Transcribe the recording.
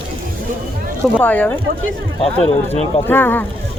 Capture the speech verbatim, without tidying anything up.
খুব পাওয়া যাবে। পাথর, অরিজিনাল পাথর। হ্যাঁ হ্যাঁ।